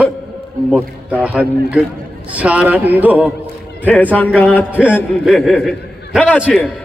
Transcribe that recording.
못다한 그 사랑도 태산 같은데. 다 같이.